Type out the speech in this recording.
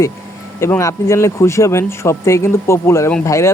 এবং আপনি জানলে খুশি হবেন, সব থেকে কিন্তু পপুলার এবং ভাইরাল।